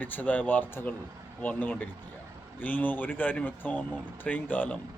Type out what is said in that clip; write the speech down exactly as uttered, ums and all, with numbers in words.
മരിച്ചതായ വാർത്തകൾ വന്നുകൊണ്ടിരിക്കുകയാണ്. ഇതിൽ നിന്ന് ഒരു കാര്യം വ്യക്തമാകുന്നു, ഇത്രയും കാലം.